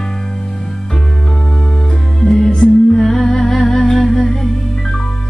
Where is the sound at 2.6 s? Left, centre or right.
Left.